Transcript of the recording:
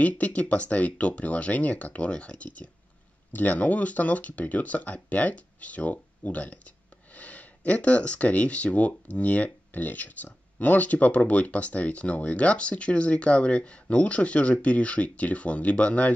Опять-таки поставить то приложение, которое хотите. Для новой установки придется опять все удалять. Это, скорее всего, не лечится. Можете попробовать поставить новые гапсы через Recovery, но лучше все же перешить телефон либо на